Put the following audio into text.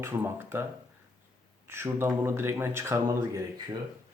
Oturmakta. Şuradan bunu direktmen çıkarmanız gerekiyor.